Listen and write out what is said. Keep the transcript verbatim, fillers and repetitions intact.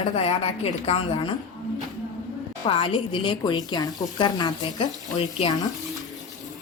തയ്യാറാക്കി എടുക്കാവുന്നതാണ്. പാല് ഇതിലേക്ക് ഒഴിക്കുകയാണ്, കുക്കറിനകത്തേക്ക് ഒഴിക്കുകയാണ്.